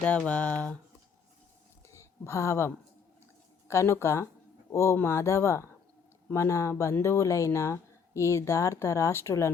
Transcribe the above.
భావం: కనుక ఓ మాధవా! మన బంధువులైన ఈ ధార్తరాష్ట్రులను.